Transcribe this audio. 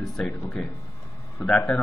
This side. Okay, so that time.